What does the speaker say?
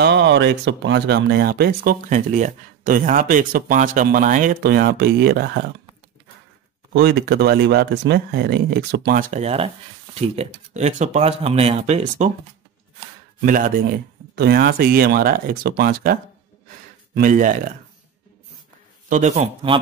और 105 का हमने यहाँ पे इसको खींच लिया। तो यहाँ पे 105 का हम बनाएंगे तो यहाँ पे ये रहा, कोई दिक्कत वाली बात इसमें है नहीं, 105 का जा रहा है, ठीक है। तो 105 हमने यहाँ पे इसको मिला देंगे, तो यहाँ से ये हमारा 105 का मिल जाएगा। तो देखो हमारे।